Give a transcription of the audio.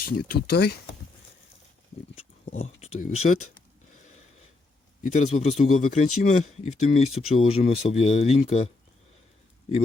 Właśnie tutaj. O, tutaj wyszedł. I teraz po prostu go wykręcimy i w tym miejscu przełożymy sobie linkę. I